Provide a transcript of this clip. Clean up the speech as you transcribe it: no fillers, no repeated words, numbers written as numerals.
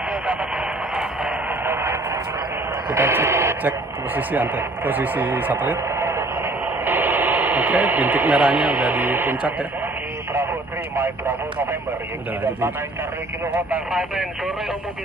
Kita cek posisi satelit. Oke, bintik merahnya udah di puncak ya. Bravo 3, My Bravo November. Udah di puncak. Charlie Kilo Hotel 59, sore.